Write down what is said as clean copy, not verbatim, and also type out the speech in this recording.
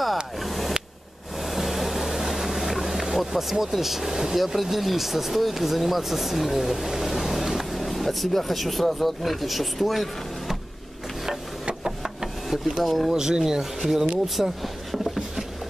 Вот посмотришь и определишься, стоит ли заниматься свиньями. От себя хочу сразу отметить, что стоит. Капиталовложения вернутся.